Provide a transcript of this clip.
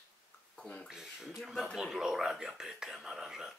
Cum crezi? Am avut la Oradea Petre, am aranjat.